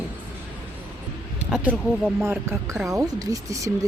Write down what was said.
А торгова марка Крауф.